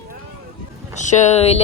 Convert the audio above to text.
Şöyle.